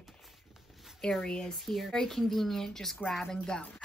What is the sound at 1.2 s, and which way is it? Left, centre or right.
Speech, left.